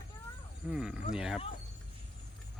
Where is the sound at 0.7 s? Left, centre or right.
Centre.